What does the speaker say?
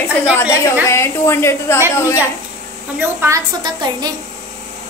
से ज़्यादा ही हो गए हैं, 200 से ज़्यादा हो गए। हम लोग 500 तक करने।